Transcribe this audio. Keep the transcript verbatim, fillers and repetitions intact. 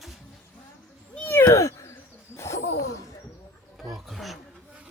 Pokaż.